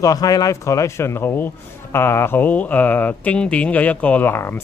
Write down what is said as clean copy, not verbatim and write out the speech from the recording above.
個 High Life Collection 好經典嘅一個藍。